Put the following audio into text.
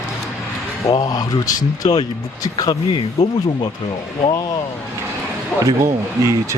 와, 그리고 진짜 이 묵직함이 너무 좋은 것 같아요. 와. 그리고 이 제